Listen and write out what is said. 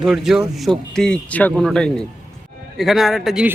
ধৈর্য, শক্তি, ইচ্ছা কোনোটাই নেই। এখানে আর একটা জিনিস।